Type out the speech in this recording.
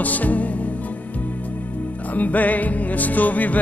Você também estou vivendo.